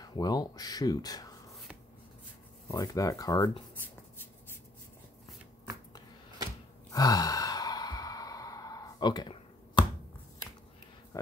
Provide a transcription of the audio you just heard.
Well, shoot. I like that card. Okay.